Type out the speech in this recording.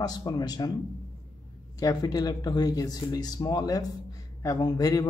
Transformation, capital এফটা হয়ে গিয়েছিল small F এবং ভেরিয়েবল।